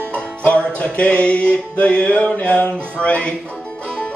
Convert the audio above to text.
For to keep the Union free.